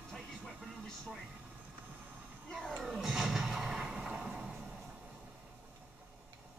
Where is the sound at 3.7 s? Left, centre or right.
Centre.